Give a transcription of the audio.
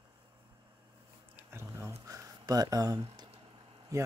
I don't know. But yeah.